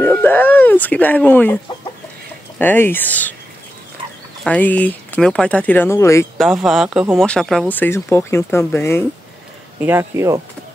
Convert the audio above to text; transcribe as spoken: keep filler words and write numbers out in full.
Meu Deus, que vergonha. É isso. Aí, meu pai tá tirando o leite da vaca. Eu vou mostrar pra vocês um pouquinho também. E aqui, ó.